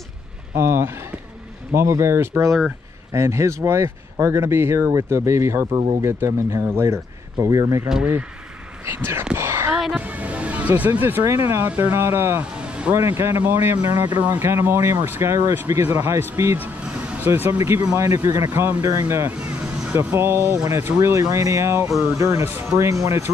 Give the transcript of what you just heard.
Mama Bear's brother and his wife are going to be here with the baby Harper. We'll get them in here later. But we are making our way into the park. So since it's raining out, they're not running Candymonium. They're not going to run Candymonium or Skyrush because of the high speeds. So it's something to keep in mind if you're going to come during the fall when it's really rainy out, or during the spring when it's